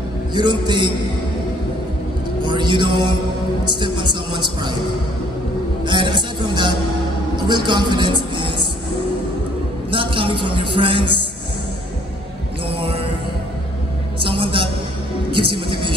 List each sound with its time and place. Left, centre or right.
0.3 s speech: centre
2.4 s speech: centre
5.9 s a man's voice: centre
9.8 s a woman's voice: centre
12.6 s music: centre
14.2 s a sound: centre
15.3 s speech: centre